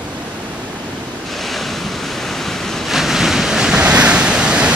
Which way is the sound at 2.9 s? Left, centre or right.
Centre.